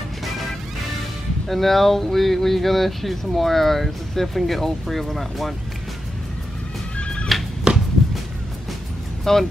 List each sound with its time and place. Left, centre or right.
1.5 s speech: centre
7.3 s music: centre
7.7 s a sound: right
9.2 s speech: centre